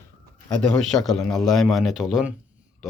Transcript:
Hadi hoşça kalın. Allah'a emanet olun.